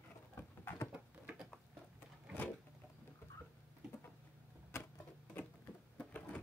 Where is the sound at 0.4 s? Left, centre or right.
Left.